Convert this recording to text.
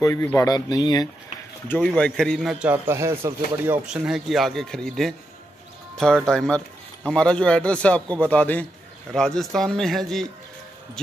कोई भी भाड़ा नहीं है। जो भी बाइक ख़रीदना चाहता है, सबसे बढ़िया ऑप्शन है कि आगे ख़रीदें थर्ड टाइमर। हमारा जो एड्रेस है आपको बता दें, राजस्थान में है जी।